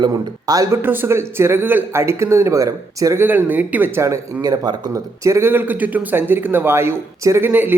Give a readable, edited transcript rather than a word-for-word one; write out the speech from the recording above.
ആൽബട്രോസുകൾ ചിറകുകൾ അടിക്കുന്നതിന് പകരം ചിറകുകൾ നീട്ടിവെച്ചാണ് ഇങ്ങനെ പറക്കുന്നത്. ചിറകുകൾക്ക് ചുറ്റും സഞ്ചരിക്കുന്ന വായു ചിറകിനെ